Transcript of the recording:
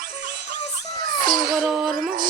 Sen kararıma.